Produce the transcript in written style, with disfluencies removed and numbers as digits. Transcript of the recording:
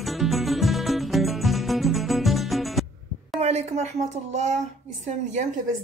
السلام عليكم ورحمة الله. Is tgamt labas?